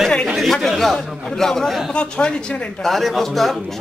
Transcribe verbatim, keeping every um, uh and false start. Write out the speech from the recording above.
কোথাও ছড়াই দিচ্ছি না। তার এই প্রস্তাব।